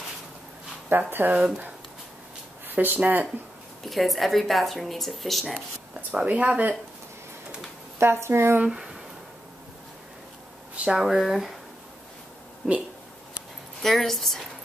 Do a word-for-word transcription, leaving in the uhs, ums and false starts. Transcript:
Bathtub, fishnet, because every bathroom needs a fishnet. That's why we have it. Bathroom, shower, me. There's